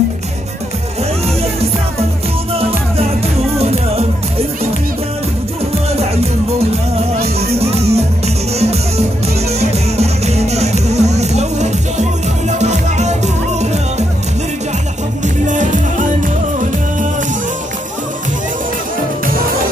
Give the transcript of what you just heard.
هيا اللي سافرتوا ما ودعتونا، انتوا في القلب وجوا العيون مولانا. لو هجرونا ولو أبعدونا، نرجع لحضن بلاد الحنونة.